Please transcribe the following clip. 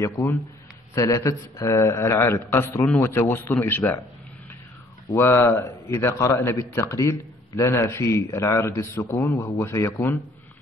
فيكون ثلاثة العارض: قصر وتوسط وإشباع. وإذا قرأنا بالتقليل لنا في العارض السكون وهو فيكون.